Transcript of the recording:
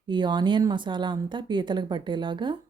ఈ ఆనియన్ మసాలా అంతా పీతలకు పట్టేలాగా.